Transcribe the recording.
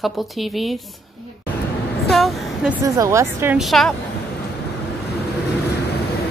Couple TVs. So this is a Western shop.